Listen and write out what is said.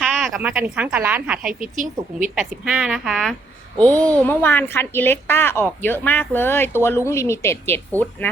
ค่ะกลับมากันอีกครั้งกับร้านหาไทยฟิชชิ่งสุขุมวิท 85 นะคะ โอ้ เมื่อวานคันอิเล็กต้าออกเยอะมากเลย ตัวลุง limited 7 ฟุตนะ